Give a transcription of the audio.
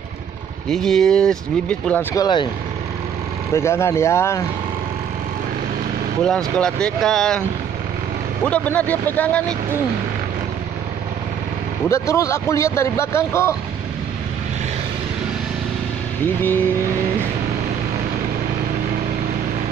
Gigis, Bibis pulang sekolah ya. Pegangan ya. Pulang sekolah TK. Udah benar dia pegangan itu. Udah terus aku lihat dari belakang kok. Bibi.